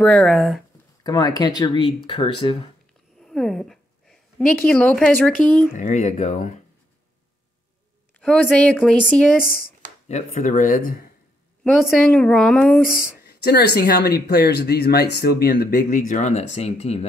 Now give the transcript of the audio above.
Cabrera. Come on, can't you read cursive? What? Nicky Lopez rookie. There you go. Jose Iglesias. Yep, for the Reds. Wilson Ramos. It's interesting how many players of these might still be in the big leagues or on that same team.